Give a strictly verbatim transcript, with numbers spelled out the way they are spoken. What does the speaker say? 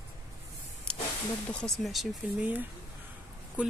برضو خصم عشرين في المية. كل.